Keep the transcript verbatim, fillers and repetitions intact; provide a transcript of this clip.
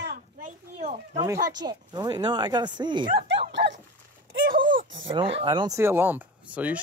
Right here. Don't me- touch it. No, wait, no, I gotta see. No, don't touch it. Hurts. I don't. I don't see a lump. So you.